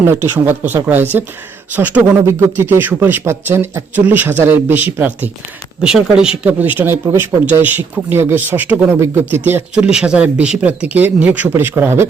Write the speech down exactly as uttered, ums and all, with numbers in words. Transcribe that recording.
একটি সংবাদ প্রচার করা হয়েছে। ষষ্ঠ গণবিজ্ঞপ্তিতে সুপারিশ পাচ্ছেন একচল্লিশ হাজারের বেশি প্রার্থী। বেসরকারি শিক্ষা প্রতিষ্ঠানে প্রবেশ পর্যায়ে শিক্ষক নিয়োগের ষষ্ঠ গণবিজ্ঞপ্তিতে একচল্লিশ হাজারের বেশি প্রার্থীকে নিয়োগ সুপারিশ করা হবে।